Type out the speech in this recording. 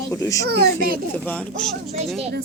Kuruş bir fiyatı var bu şekilde.